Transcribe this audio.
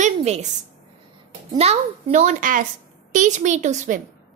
Swimways, now known as Teach Me to Swim.